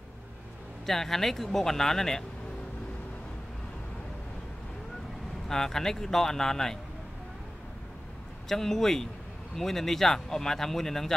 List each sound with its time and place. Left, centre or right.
0.8 s speech: centre
5.5 s speech: centre
8.5 s speech: centre